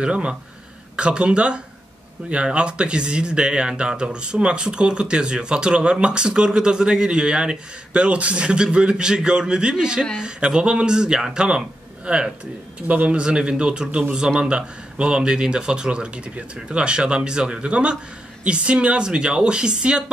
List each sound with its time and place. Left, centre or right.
0.0 s speech: right
12.8 s a man's voice: right
13.2 s speech: centre